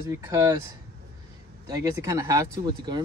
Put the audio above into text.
Because I guess they kind of have to with the government.